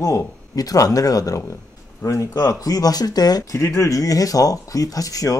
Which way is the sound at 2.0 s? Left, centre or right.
Left.